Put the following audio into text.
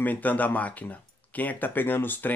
Movimentando a máquina? Quem é que tá pegando os trem?